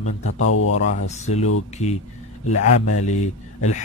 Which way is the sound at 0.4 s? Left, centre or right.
Left.